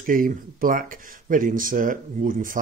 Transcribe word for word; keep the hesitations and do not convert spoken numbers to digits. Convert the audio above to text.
Scheme, black, red insert, wooden